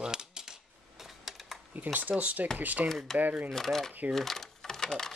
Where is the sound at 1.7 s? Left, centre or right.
Right.